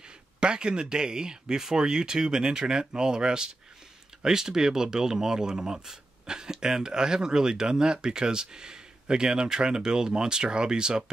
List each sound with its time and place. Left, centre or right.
0.4 s speech: right